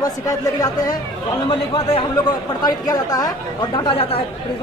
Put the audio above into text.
शिकायत लेके जाते हैं, रोल नंबर लिखवाते हैं, हम लोग को प्रताड़ित किया जाता है और डांटा जाता है।